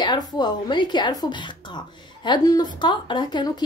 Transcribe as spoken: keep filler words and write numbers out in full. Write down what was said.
كيعرفوها، هما اللي كيعرفوا بحقها. هاد النفقة راه كانوا.